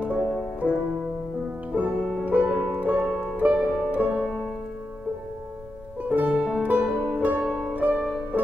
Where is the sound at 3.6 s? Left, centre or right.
Centre.